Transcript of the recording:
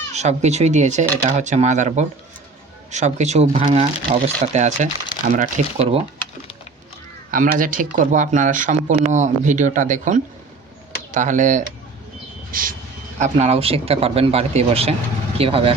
সব কিছুই দিয়েছে। এটা হচ্ছে মাদারবোর্ড, সব কিছু ভাঙা অবস্থাতে আছে। আমরা ঠিক করব। আমরা যে ঠিক করব, আপনারা সম্পূর্ণ ভিডিওটা দেখুন, তাহলে আপনারাও শিখতে পারবেন বাড়িতে বসে কিভাবে।